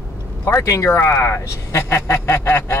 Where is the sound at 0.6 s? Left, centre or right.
Left.